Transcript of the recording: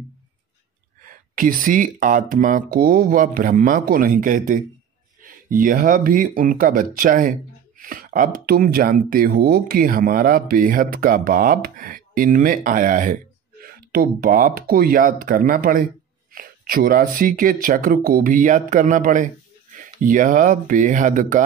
किसी आत्मा को वह ब्रह्मा को नहीं कहते, यह भी उनका बच्चा है। अब तुम जानते हो कि हमारा बेहद का बाप इनमें आया है, तो बाप को याद करना पड़े, 84 के चक्र को भी याद करना पड़े। यह बेहद का।